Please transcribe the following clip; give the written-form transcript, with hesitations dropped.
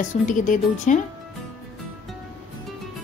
ଲେସୁନ୍ ଟିକେ ଦେଇ ଦଉଛେଁ।